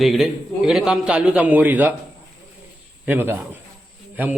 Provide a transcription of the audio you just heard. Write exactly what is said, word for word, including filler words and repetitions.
इकडे इकडे काम चालूच आहे मोरीचा. हे बघा, ह्या.